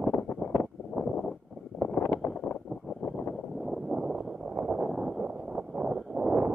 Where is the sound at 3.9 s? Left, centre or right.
Centre.